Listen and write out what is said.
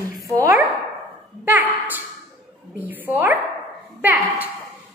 B for bat. B for bat.